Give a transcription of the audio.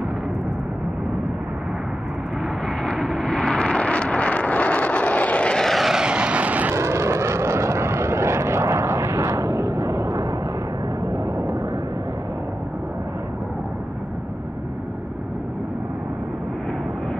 (no speech)